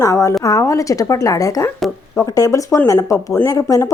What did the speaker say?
ఆవాలు చిటపట్లు ఆడాక 1 table spoon మినపప్పు. నేను ఇక్కడ మినపప్పు.